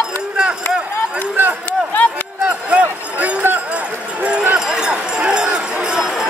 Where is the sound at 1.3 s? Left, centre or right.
Right.